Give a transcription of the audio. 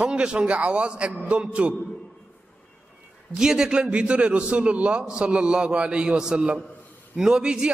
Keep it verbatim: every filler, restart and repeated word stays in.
সঙ্গে সঙ্গে আওয়াজ একদম চুপ। গিয়ে দেখলেন ভিতরে রাসূলুল্লাহ সাল্লাল্লাহু আলাইহি ওয়াসাল্লাম। নবীজি।